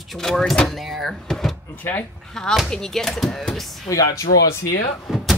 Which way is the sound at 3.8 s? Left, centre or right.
Left.